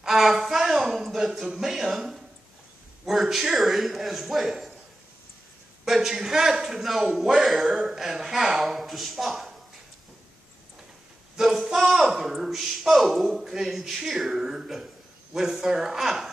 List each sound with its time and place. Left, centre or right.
0.0 s a sound: centre
1.4 s speech: centre
5.9 s a man's voice: centre
11.3 s a man's voice: centre